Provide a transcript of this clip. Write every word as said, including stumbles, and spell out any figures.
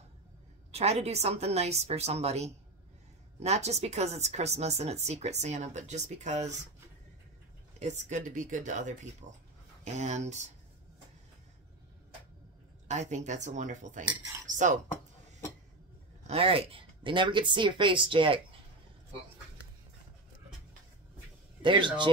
Try to do something nice for somebody. Not just because it's Christmas and it's Secret Santa, but just because it's good to be good to other people. And I think that's a wonderful thing. So, all right. They never get to see your face, Jack. There's Jack.